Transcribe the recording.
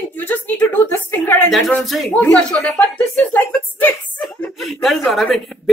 You just need to do this finger and that's what I'm saying. Move your shoulder. But this is like with sticks. That is what I mean.